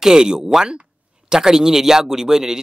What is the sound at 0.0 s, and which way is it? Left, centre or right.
Speech, centre.